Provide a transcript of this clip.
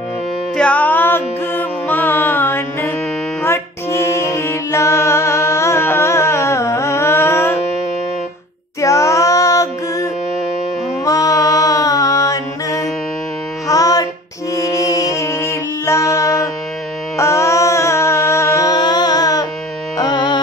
त्याग मान हठीला, त्याग मान हठीला।